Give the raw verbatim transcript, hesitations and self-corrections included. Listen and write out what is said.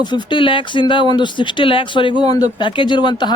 Fifty lakhs ಇಂದ ಒಂದು sixty lakhs ವರೆಗೂ ಒಂದು ಪ್ಯಾಕೇಜ್ ಇರುವಂತಹ.